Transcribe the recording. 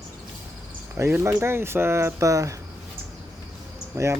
Ayun lang guys, at maya.